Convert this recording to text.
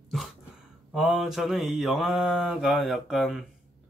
저는 이 영화가 약간